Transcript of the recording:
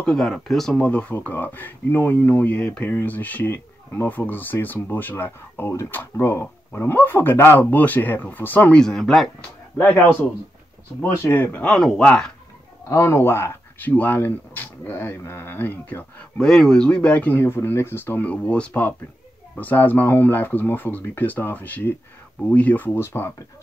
Gotta piss a motherfucker up. You know when you know your parents and shit, and motherfuckers will say some bullshit like, oh, bro, when a motherfucker die, bullshit happen for some reason. In black households, some bullshit happen. I don't know why. I don't know why. She wildin'. Hey, man, I ain't care. But anyways, we back in here for the next installment of What's Poppin'. Besides my home life, because motherfuckers be pissed off and shit. But we here for What's Poppin'.